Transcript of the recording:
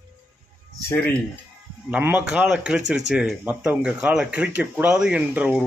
சரி, நம்ம காலை கிழிச்சிருச்சு, மற்றவங்க காலை கிழிக்கக்கூடாது என்ற ஒரு